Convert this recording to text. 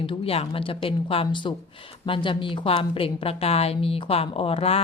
ทุกอย่างมันจะเป็นความสุข มันจะมีความเปล่งประกาย มีความออร่า